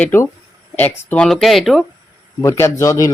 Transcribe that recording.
এইটো এক্স। তোমালোকে এইটো বৰ্গীয় জ দি।